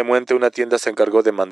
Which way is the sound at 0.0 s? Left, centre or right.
Centre.